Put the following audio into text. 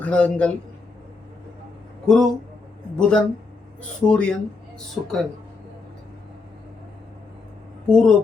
கிரகங்கள் குரு, புதன், சூரியன், சுக்கிரன். பூர்வ.